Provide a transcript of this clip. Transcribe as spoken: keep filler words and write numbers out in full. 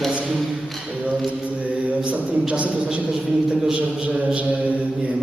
Ostatnim czasem to jest właśnie też wynik tego, że, że, że nie wiem,